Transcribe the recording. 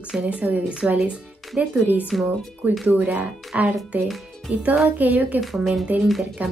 Producciones audiovisuales de turismo, cultura, arte y todo aquello que fomente el intercambio.